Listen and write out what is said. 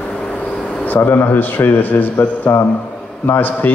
So I don't know whose tree this is, but nice piece.